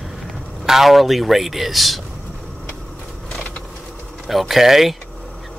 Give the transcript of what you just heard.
hourly rate is. Okay?